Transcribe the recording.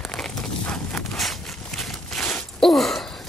Ooh.